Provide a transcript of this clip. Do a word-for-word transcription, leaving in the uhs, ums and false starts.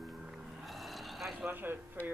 Guys, watch out for your.